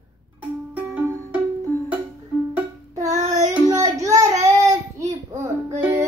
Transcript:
Та й на джерельці.